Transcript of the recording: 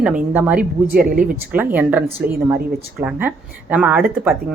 நம்ம இந்த மாதிரி பூஜை அறையிலையும் வச்சுக்கலாம், என்ட்ரன்ஸ்லேயும் இது மாதிரி வச்சுக்கலாங்க. நம்ம அடுத்து பார்த்திங்கன்னா.